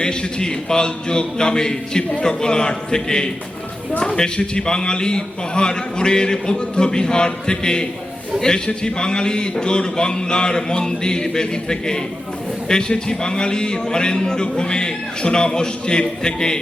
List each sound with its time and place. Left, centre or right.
0.0 s a man's voice: left